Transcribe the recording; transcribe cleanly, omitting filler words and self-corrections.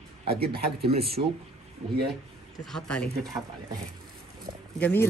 أجيب حاجتي من السوق وهي تتحط عليها. تتحط عليها. جميل.